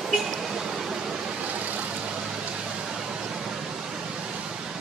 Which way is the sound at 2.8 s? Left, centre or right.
Centre.